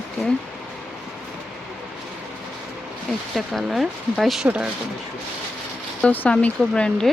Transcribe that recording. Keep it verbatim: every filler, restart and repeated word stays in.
ওকে, একটা কালার বাইশশো টাকা করে। তো সামিকো ব্র্যান্ডের।